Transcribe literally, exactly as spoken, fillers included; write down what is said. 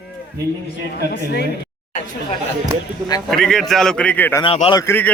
Fielding set કરતે હુએ. Cricket ચાલુ, cricket. અને આ બાળક ક્રિકેટ.